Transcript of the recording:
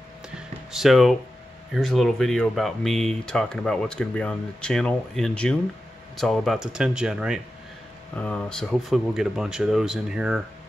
So here's a little video about me talking about what's going to be on the channel in June. It's all about the 10th gen, right? So hopefully we'll get a bunch of those in here.